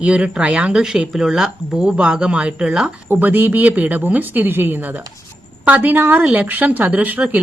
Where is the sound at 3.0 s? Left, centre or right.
Right.